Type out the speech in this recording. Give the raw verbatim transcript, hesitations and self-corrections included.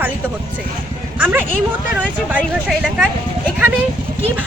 পালিত হচ্ছে। আমরা এই মুহূর্তে রয়েছি বাড়িভাষা এলাকায়। এখানে কি।